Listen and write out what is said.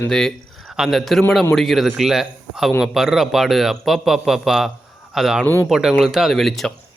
அந்த திருமணம் முடிக்கிறதுக்குள்ளே அவங்க படுற பாடு அப்பாப்பாப்பாப்பா, அது அனுபவப்பட்டவங்களுக்கு தான் அது வெளிச்சம்.